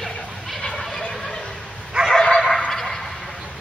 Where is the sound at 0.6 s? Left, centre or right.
Centre.